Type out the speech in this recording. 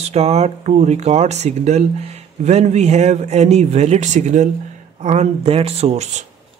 Start to record signal when we have any valid signal on that source.